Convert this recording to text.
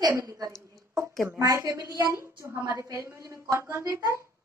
Family करेंगे। Okay ma'am. My family यानी जो हमारे फैमिली में कौन कौन रहता है।